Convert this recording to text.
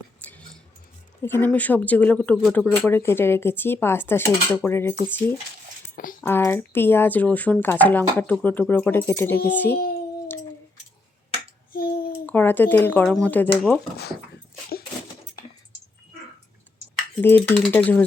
এখানে আমি সবজিগুলোকে টুকরো টুকরো করে কেটে রেখেছি, পাস্তা সেদ্ধ করে রেখেছি, আর পেঁয়াজ, রসুন, কাঁচা লঙ্কা টুকরো টুকরো করে কেটে রেখেছি। কড়াতে তেল গরম হতে দেব, দিয়ে ডিমটা ঝরঝরে।